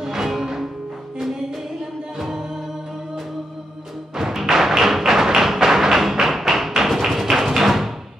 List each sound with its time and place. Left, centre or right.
0.0 s music: centre
2.1 s music: centre
4.5 s music: centre